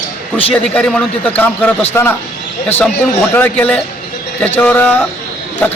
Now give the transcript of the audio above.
कृषी अधिकारी म्हणून तिथं काम करत असताना हे संपूर्ण घोटाळा केले. त्याच्यावर.